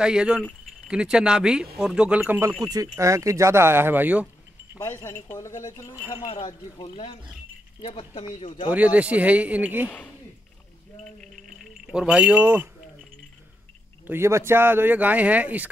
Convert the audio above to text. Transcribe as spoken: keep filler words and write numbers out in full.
ये जो कि नीचे नाभि और जो गल कंबल कुछ कि ज्यादा आया है भाइयों। भाई सैनी खोल के ले चलो, महाराज जी खोल रहे हैं, ये बदतमीज हो जा। और ये देसी है ही इनकी। और भाइयों तो ये बच्चा जो ये गाय है इस।